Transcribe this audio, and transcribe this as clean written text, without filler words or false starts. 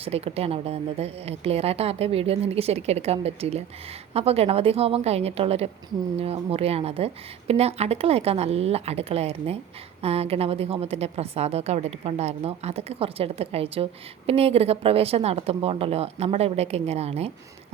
ശ്രീക്കുട്ടിയാണ് അവിടെ നിന്നത്. ക്ലിയറായിട്ട് ആരുടെ വീഡിയോ ഒന്നും എനിക്ക് ശരിക്കും എടുക്കാൻ പറ്റിയില്ല. അപ്പോൾ ഗണപതി ഹോമം കഴിഞ്ഞിട്ടുള്ളൊരു മുറിയാണത്. പിന്നെ അടുക്കളയൊക്കെ നല്ല അടുക്കളയായിരുന്നേ. ഗണപതി ഹോമത്തിന്റെ പ്രസാദമൊക്കെ അവിടെ ഇരിപ്പുണ്ടായിരുന്നു. അതൊക്കെ കുറച്ചെടുത്ത് കഴിച്ചു. പിന്നെ ഈ ഗൃഹപ്രവേശം നടത്തുമ്പോൾ ഉണ്ടല്ലോ, നമ്മുടെ ഇവിടെയൊക്കെ ഇങ്ങനെയാണ്.